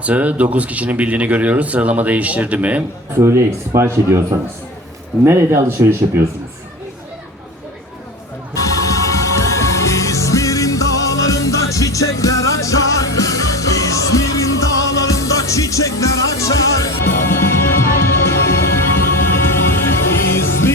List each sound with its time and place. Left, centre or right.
0.0 s speech: right
3.2 s speech: right
8.5 s music: left
17.0 s music: left